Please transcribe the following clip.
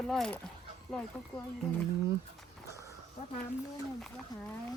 100กว่าๆอยู่ อืม ก็ถามอยู่นั่นก็ขาย